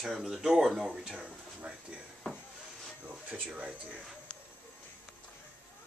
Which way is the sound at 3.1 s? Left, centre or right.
Right.